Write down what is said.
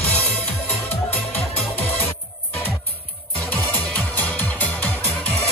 (no speech)